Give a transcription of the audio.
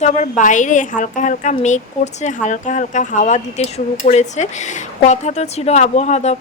আবার বাইরে হালকা হালকা মেঘ করছে, হালকা হালকা হাওয়া দিতে শুরু করেছে। কথা তো ছিল আবহাওয়া।